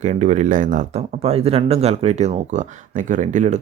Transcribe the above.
വരില്ല എന്നർത്ഥം. അപ്പോൾ ഇത് രണ്ടും കാൽക്കുലേറ്റ് ചെയ്ത് നോക്കുക. നിങ്ങൾക്ക് റെൻറ്റിൽ.